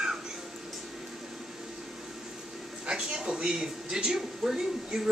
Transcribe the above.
I can't believe, were you